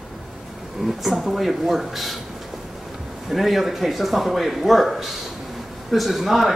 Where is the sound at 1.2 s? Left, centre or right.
Centre.